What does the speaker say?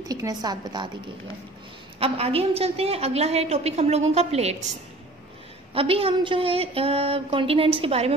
Thickness साथ बता दी गई है। अब आगे हम चलते हैं, अगला है टॉपिक हम लोगों का प्लेट्स। अभी हम जो है कॉन्टिनेंट्स के बारे में।